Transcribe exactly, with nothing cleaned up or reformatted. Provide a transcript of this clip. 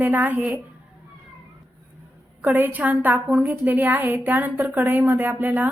आहे. कढई छान तापवून घेतलेली आहे. त्यानंतर कढईमध्ये आपल्याला.